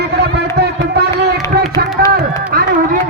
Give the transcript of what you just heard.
इकडे पळतोय कुंभारली एक्सप्रेस शंकर आणि उजवी.